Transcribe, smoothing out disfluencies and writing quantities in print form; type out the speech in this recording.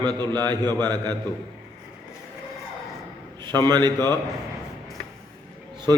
রহমতুল্লাহি বারাকাতু। সম্মানিত।